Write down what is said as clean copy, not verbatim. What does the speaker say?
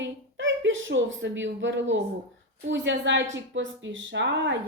Та й пішов собі в берлогу. Кузя зайчик поспішає.